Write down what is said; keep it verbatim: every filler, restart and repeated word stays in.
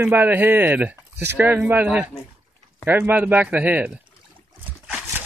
Him by the head. Just grab him by the head. Grab him by the back of the head.